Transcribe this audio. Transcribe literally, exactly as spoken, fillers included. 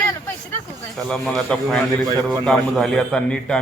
पैसे दाखवू काय? चला मग, आता फायनली सर्व कामं झाली. आता नीट.